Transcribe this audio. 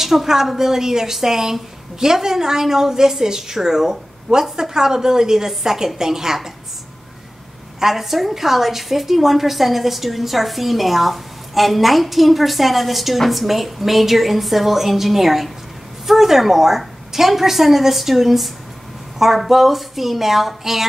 Probability, they're saying, given I know this is true, what's the probability the second thing happens? At a certain college, 51% of the students are female and 19% of the students major in civil engineering. Furthermore, 10% of the students are both female and